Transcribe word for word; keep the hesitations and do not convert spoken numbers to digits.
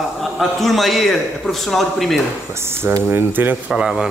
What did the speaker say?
A, a turma aí é, é profissional de primeira. Nossa, não tem nem o que falar, mano.